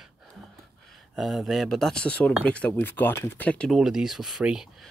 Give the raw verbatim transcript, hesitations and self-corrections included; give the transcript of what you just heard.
Uh, there, but that's the sort of bricks that we've got. We've collected all of these for free.